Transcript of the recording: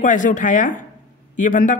को ऐसे उठाया, ये फंदा।